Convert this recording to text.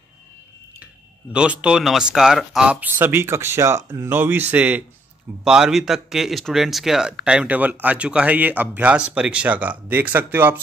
दोस्तों नमस्कार, आप सभी कक्षा 9वीं से 12वीं तक के स्टूडेंट्स के टाइम टेबल आ चुका है। ये अभ्यास परीक्षा का देख सकते हो आप।